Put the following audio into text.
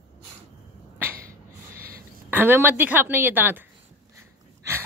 हमें मत दिखा अपने ये दांत।